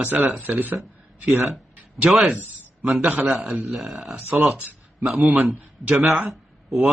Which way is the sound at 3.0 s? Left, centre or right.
Right.